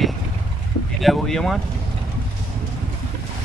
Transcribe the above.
Ida Iyaman.